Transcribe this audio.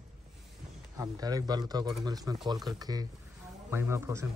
आप direct Balotra automobiles में call करके महिमा प्रोसेस।